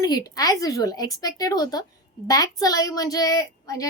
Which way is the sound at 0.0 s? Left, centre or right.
Centre.